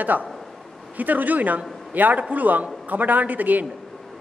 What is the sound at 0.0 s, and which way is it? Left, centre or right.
A man's voice, right.